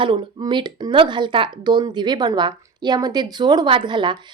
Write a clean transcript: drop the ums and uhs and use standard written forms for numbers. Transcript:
घालून मीठ न घालता 2 दिवे बनवा. यामध्ये जोड वात घाला.